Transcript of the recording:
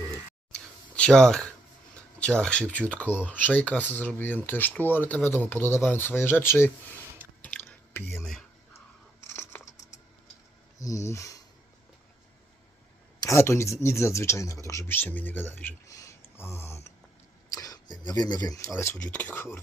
Ciach, ciach, szybciutko. Szejka sobie zrobiłem też tu, ale to wiadomo, pododawałem swoje rzeczy. Pijemy. A to nic, nic nadzwyczajnego, tak żebyście mi nie gadali, że. A, ja wiem, ja wiem, ale słodziutkie, kurwa.